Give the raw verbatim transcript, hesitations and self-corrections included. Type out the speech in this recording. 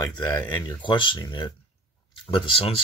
Like that, and you're questioning it, but the sun's